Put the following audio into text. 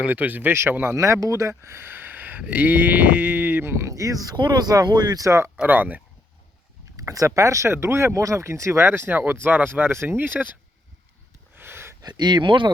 Тобто вища вона не буде. І скоро загоюються рани. Це перше. Друге, можна в кінці вересня, от зараз вересень місяць, і можна.